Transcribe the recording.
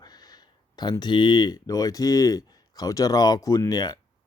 ทันทีโดยที่เขาจะรอคุณเนี่ย